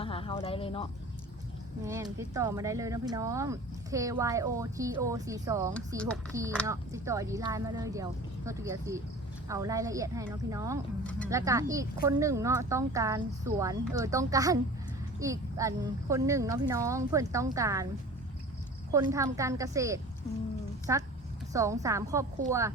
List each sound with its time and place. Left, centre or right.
0.0 s a sound: centre
1.8 s speech: centre
18.9 s speech: centre